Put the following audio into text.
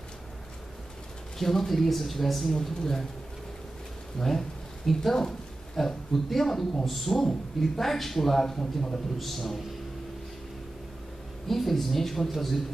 Que eu não teria se eu estivesse em outro lugar. Não é? Então, o tema do consumo, ele está articulado com o tema da produção. Infelizmente, quando traduzido para o